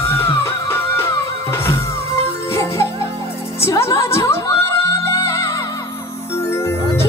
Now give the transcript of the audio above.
चलो झूमर।